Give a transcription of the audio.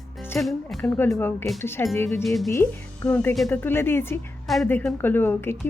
চলুন এখন কলুবাবুকে একটু সাজিয়ে গুজিয়ে দিই, ঘুম থেকে তো তুলে দিয়েছি। আর দেখুন কলুবাবুকে কি